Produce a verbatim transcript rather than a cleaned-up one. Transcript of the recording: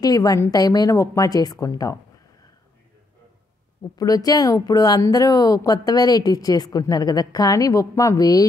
One time అయినా ఉప్మా చేసుకుంటాం. ఇప్పుడు వచ్చే ఇప్పుడు అందరూ కొత్త వెరైటీస్ చేసుకుంటున్నారు కదా, కానీ ఉప్మా వేడి.